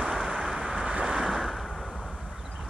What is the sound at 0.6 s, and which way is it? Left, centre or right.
Vehicle, right.